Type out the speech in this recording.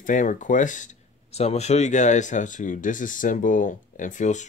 Fan request. So I'm gonna show you guys how to disassemble and field